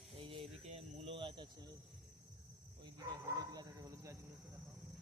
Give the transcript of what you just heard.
এই যে এদিকে মূলো গাছ আছে, ওইদিকে হলুদ গাছ আছে, হলুদ গাছগুলো একটু দেখাও।